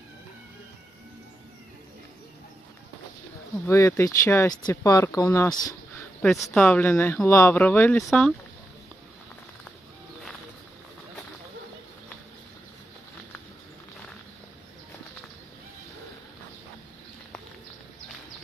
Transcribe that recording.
В этой части парка у нас представлены лавровые леса.